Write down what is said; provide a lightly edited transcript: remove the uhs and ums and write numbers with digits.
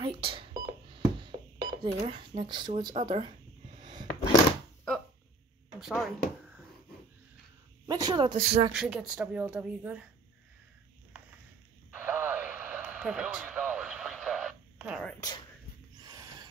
Right there, next to its other. Oh, I'm sorry. Make sure that this actually gets WLW good. Perfect. Alright.